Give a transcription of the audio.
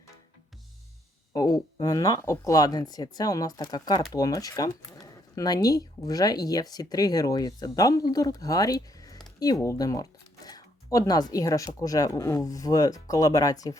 На обкладинці це у нас така картоночка. На ній вже є всі три герої: це Дамблдор, Гаррі і Волдеморт. Одна з іграшок уже в колаборації.